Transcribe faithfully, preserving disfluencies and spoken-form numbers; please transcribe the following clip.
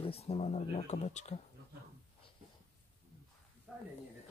Десь нема ні одного кабачка.